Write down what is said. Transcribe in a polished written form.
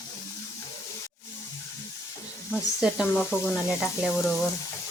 मस्त टम्म फुगून आल्या टाकल्याबरोबर.